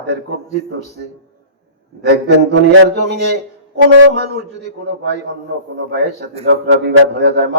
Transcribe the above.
হাতের কবজি ধরছে। দেখবেন দুনিয়ার জমিনে কোন মানুষ যদি কোনো ভাই অন্য কোন ভাইয়ের সাথে ঝগড়া বিবাদ হয়ে যায়।